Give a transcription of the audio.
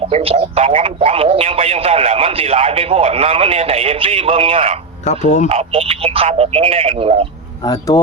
เป็น 23 36 ยังไปยังสั้นแหละ มันสิหลายไปโพดนะ มันเฮ็ดให้เอฟซีเบิ่งยาก ครับผม เอาตัวผมคัดออกมาแล้วนี่ล่ะ โต